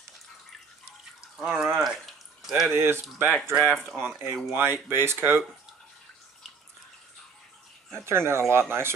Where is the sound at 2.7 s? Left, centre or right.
Right.